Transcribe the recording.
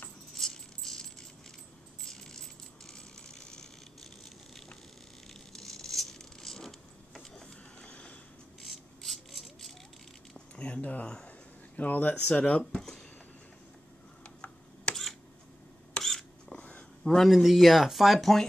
And got all that set up. Running the 5.8